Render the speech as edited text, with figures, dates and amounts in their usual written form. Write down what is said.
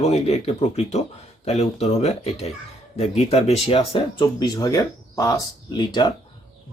এবং এটি একটা প্রকৃত, তাহলে উত্তর হবে এটাই। ঘি তার বেশি আছে 24 ভাগের 5 লিটার।